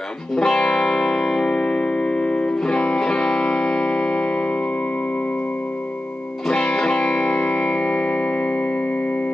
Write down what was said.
Down.